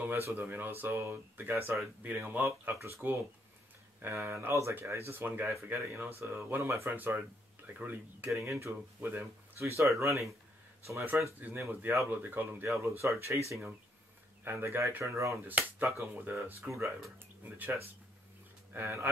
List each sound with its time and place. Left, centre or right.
0.0 s speech: right
2.6 s speech: right
5.5 s speech: right
8.3 s speech: right
12.6 s speech: right
14.4 s speech: right
16.0 s speech: right
18.7 s speech: right